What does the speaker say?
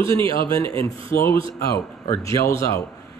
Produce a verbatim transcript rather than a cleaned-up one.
In the oven and flows out or gels out.